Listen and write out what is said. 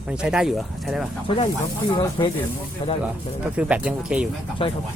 มันใช้ได้อยู่เหรอใช้ได้ป่ะ ใช้ได้อยู่ครับพี่เขา test อยู่ใช้ได้เหรอใช้ได้ ก็คือแบตยังโอเคอยู่ ใช่ครับ